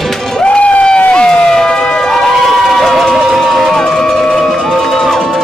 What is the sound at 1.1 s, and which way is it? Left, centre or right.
Emergency vehicle, left.